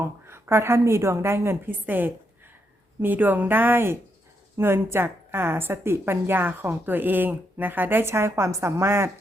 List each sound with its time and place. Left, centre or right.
0.0 s a woman's voice: right
1.9 s a woman's voice: right